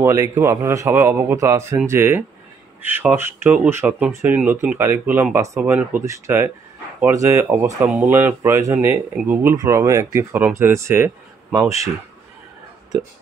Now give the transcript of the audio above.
আলাইকুম। আপনারা সবাই অবগত আছেন যে ষষ্ঠ ও সপ্তম শ্রেণীর নতুন কারিকুলাম বাস্তবায়নের প্রতিষ্ঠায় পর্যায়ে অবস্থা মূল্যায়নের প্রয়োজনে গুগল ফর্মে একটি ফর্ম ছেড়েছে মাউশি। তো।